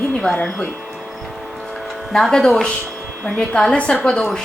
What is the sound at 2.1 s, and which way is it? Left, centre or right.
Speech, centre.